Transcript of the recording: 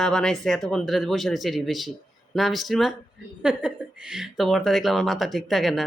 বানাইছে, এতক্ষণ ধরে বসে রয়েছে এটি বেশি না বৃষ্টির মা। তো ভর্তা দেখলে আমার মাথা ঠিক থাকে না।